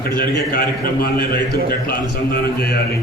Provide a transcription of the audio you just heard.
అక్కడ జరిగే కార్యక్రమాల్ని రైతులకు ఎట్లా అనుసంధానం చేయాలి.